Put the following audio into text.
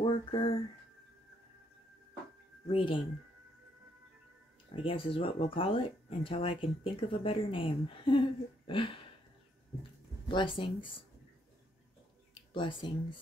Worker reading, I guess is what we'll call it until I can think of a better name. Blessings. Blessings.